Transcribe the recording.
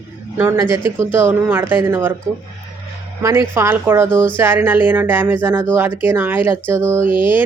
ನೋಡಿ, ನನ್ನ ಜೊತೆ ಕುಂತು ಅವನು ಮಾಡ್ತಾಯಿದ್ದಾನೆ ವರ್ಕು. ಮನೆಗೆ ಫಾಲ್ ಕೊಡೋದು, ಸ್ಯಾರಿನಲ್ಲಿ ಏನೋ ಡ್ಯಾಮೇಜ್ ಅನ್ನೋದು, ಅದಕ್ಕೇನೋ ಆಯಿಲ್ ಹಚ್ಚೋದು. ಏನು.